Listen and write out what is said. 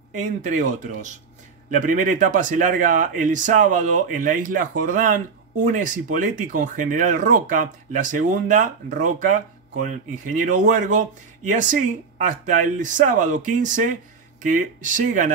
Entre otros. La primera etapa se larga el sábado en la isla Jordán, une Cipolletti con General Roca, la segunda, Roca con Ingeniero Huergo, y así hasta el sábado 15 que llegan.